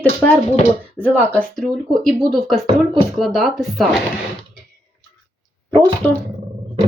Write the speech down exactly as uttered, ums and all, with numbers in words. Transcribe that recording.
Тепер буду взяла кастрюльку і буду в кастрюльку складати сало. Просто.